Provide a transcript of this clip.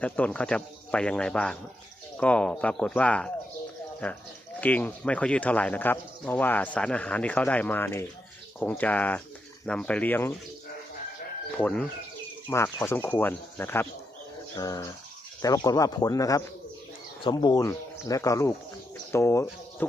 และต้นเขาจะไปยังไงบ้าง ก็ปรากฏว่า กิ่งไม่ค่อยยืดเท่าไหร่นะครับ เพราะว่าสารอาหารที่เขาได้มานี่คงจะนำไปเลี้ยง ผล มากพอสมควรนะครับ แต่ปรากฏว่าผลนะครับ สมบูรณ์และก็ลูกโตทุก